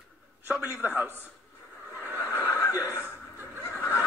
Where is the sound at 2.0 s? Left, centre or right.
Right.